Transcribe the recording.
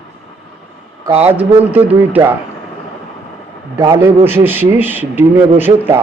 কাজ বলতে দুইটা, ডালে বসে শীষ, ডিমে বসে তাস।